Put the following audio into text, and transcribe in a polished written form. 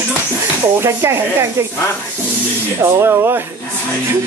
โอ้แข็งแกร่งแข็งแกร่งจริง มา โอ้ยโอ้ย